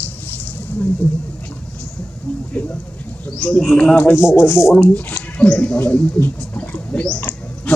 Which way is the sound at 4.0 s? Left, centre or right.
Left.